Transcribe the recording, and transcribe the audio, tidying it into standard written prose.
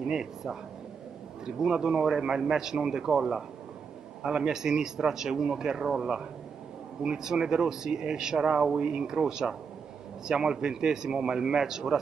Finezza. Tribuna d'onore, ma il match non decolla. Alla mia sinistra c'è uno che rolla. Punizione De Rossi e Shaarawy incrocia. Siamo al 20º, ma il match ora.